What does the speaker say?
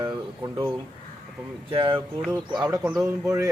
കൊണ്ടുപോകും. അപ്പം കൂട് അവിടെ കൊണ്ടുപോകുമ്പോൾ.